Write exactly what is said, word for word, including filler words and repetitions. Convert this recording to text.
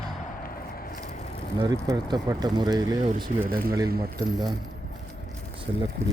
நெறிப்படுத்தப்பட்ட முறையிலே ஒரு சில இடங்களில் மட்டும்தான் செல்லக்கூடிய.